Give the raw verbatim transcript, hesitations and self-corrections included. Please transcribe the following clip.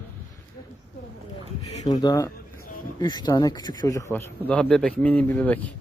Şurada üç tane küçük çocuk var. Bu daha bebek, mini bir bebek.